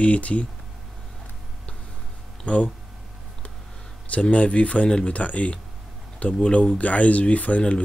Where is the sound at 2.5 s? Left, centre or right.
Left.